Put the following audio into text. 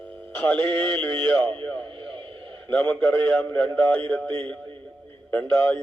Hallelujah. നമുക്കറിയാം, 2000.